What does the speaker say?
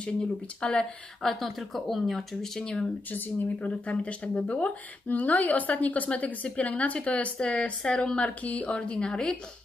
Się nie lubić, ale to tylko u mnie oczywiście, nie wiem, czy z innymi produktami też tak by było. No i ostatni kosmetyk z pielęgnacji to jest serum marki Ordinary.